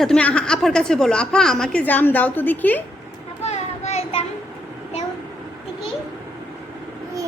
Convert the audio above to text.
তুমি আফার কাছে বলো, আফা আমাকে জাম দাও তো দেখি। আবার দাম দাও দেখি।